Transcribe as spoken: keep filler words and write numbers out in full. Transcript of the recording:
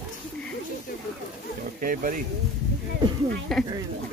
Okay, buddy.